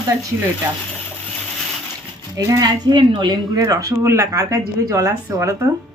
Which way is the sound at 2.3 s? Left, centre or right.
Right.